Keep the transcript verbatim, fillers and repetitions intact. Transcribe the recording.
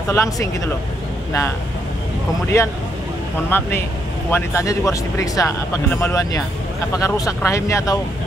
Atau langsing gitu loh. Nah, kemudian mohon maaf nih, wanitanya juga harus diperiksa apa kemaluannya, apakah rusak rahimnya atau.